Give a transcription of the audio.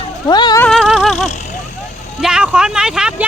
เฮ้ยอย่าเอาขอนไม้ทับ